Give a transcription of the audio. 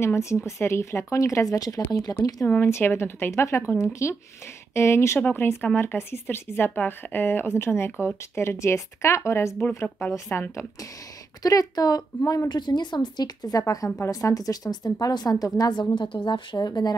Odcinku serii Flakonik. Raz, dwa, trzy, flakonik, flakonik. W tym momencie będą tutaj dwa flakoniki. Niszowa ukraińska marka Sisters i zapach oznaczony jako 40 oraz Bullfrog Palo Santo, które to w moim odczuciu nie są stricte zapachem Palo Santo, zresztą z tym Palo Santo w nazwach, no to zawsze generalnie.